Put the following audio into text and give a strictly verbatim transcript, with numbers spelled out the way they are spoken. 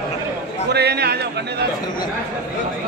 पूरे ये नहीं, आ जाओ।